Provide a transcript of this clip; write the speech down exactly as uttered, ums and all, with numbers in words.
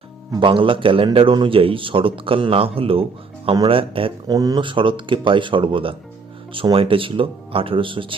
Bangla calendar অনুযায়ী শরৎকাল না হলেও আমরা এক অন্য শরৎকে পাই সর্বদা। সময়টা ছিল আঠারোশো।